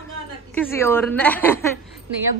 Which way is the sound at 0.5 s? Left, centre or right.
Centre.